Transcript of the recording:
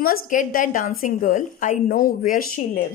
Must get that dancing girl. I know where she lives.